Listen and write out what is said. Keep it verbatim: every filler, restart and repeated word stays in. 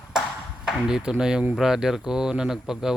Andito na yung brother ko na nagpagawa.